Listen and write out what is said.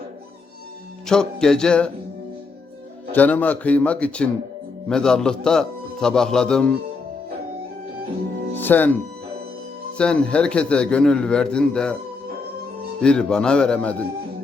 Çok gece canıma kıymak için mezarlıkta sabahladım. Sen herkese gönül verdin de bir bana veremedin.